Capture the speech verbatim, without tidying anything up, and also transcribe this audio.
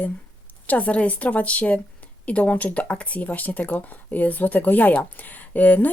Trzeba zarejestrować się i dołączyć do akcji właśnie tego złotego jaja. No.